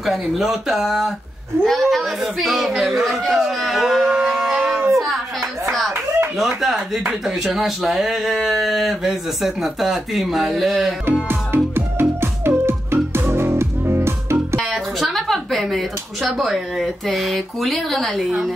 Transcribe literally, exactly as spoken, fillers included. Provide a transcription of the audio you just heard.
כאן עם לוטה. L S P, ערב טוב ללוטה. ערב צח, ערב צח. לוטה, הדיג'יט הראשונה של הערב, איזה סט נתתי מלא. התחושה מפמפמת, התחושה בוערת, כולי אדרנלין.